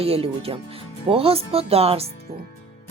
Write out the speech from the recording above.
Людям по господарству.